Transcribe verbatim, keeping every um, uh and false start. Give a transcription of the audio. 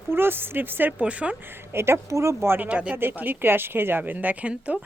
পুরো স্লিভসের পোর্শন, এটা পুরো বডিটা দেখলে ক্র্যাশ খেয়ে যাবেন, দেখেন তো।